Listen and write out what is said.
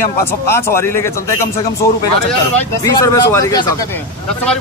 हम 5 सवारी लेके चलते हैं, कम से कम 100 रुपए का चक्कर, 20 रुपए सवारी के हिसाब से।